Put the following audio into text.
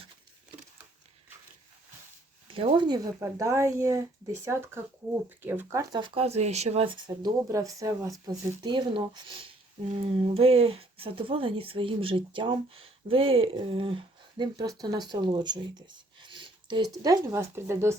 Для овнів випадає десятка кубків. Карта вказує, що у вас все добре, все у вас позитивно, ви задоволені своїм життям, ви ним просто насолоджуєтесь. Тобто день у вас прийде досить.